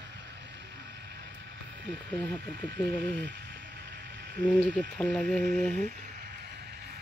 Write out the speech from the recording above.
देखो यहाँ पर कितनी बड़ी मिंज के फल लगे हुए हैं।